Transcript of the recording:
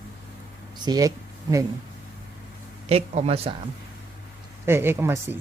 4x 1 x ออกมา3เอ้ย x ออกมา